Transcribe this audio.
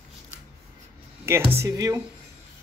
Guerra Civil.